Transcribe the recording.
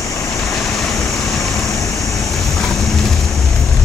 (no speech)